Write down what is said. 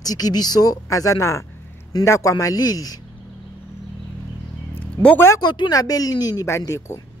Tiki biso, aza na ndako ya malili. Bokoya kotuna beli nini, bandeko?